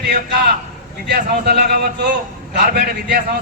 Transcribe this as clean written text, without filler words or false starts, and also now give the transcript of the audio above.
యొక్క విద్యా సంస్థల్లో కావచ్చు, కార్పొరేట్ విద్యా సంస్థ.